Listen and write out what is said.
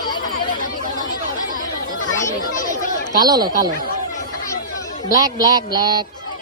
কালো লো, কালো, black black black.